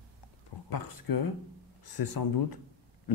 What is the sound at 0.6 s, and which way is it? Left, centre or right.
Speech, left.